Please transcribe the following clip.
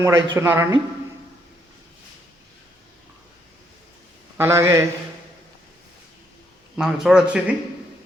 కూడా ఇచ్చున్నారండి. అలాగే మనకు చూడొచ్చు ఇది.